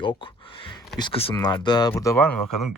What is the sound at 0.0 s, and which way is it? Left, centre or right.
Speech, centre.